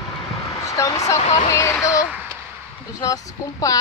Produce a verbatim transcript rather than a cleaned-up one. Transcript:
Estão me socorrendo os nossos compadres.